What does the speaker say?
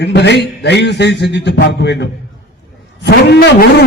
என்பதை தயவு செய்து சிந்தித்து பார்க்க வேண்டும். சொன்ன ஒரு